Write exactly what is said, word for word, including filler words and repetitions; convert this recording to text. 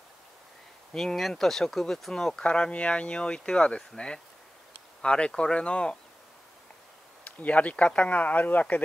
人間と植物の絡み合いにおいてはですね、あれこれのやり方があるわけで。